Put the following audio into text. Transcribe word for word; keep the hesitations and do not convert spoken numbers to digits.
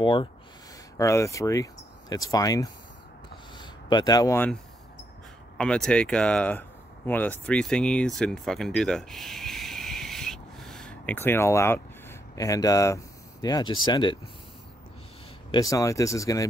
Four or other three, it's fine. But that one, I'm gonna take uh, one of the three thingies and fucking do the and clean it all out, and uh, yeah, just send it. It's not like this is gonna